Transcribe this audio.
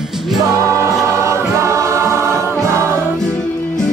Love, love, love.